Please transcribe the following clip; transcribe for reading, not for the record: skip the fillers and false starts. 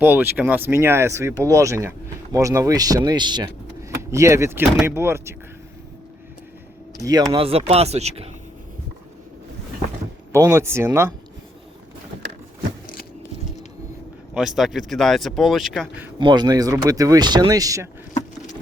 Полочка у нас міняє свої положення. Можна вище, нижче. Є відкидний бортик. Є у нас запасочка. Повноцінна. Ось так відкидається полочка. Можна її зробити вище, нижче.